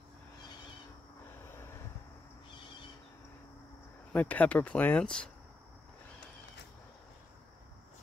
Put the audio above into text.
My pepper plants.